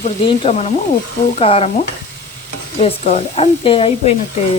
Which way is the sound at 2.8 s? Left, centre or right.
Left.